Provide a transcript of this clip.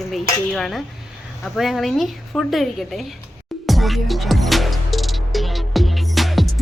Wait ചെയ്യുവാണ്. അപ്പോൾ ഞങ്ങളിനി food കഴിക്കട്ടെ. Audio Jungle.